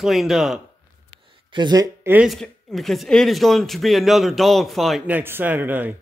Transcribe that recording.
cleaned up. Because it is going to be another dogfight next Saturday.